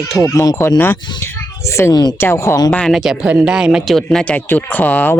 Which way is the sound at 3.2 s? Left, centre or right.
Centre.